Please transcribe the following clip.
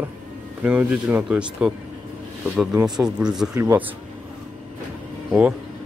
Принудительно, то есть тот, тогда дымосос будет захлебаться. О!